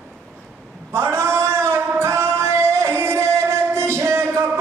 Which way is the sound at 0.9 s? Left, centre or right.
Right.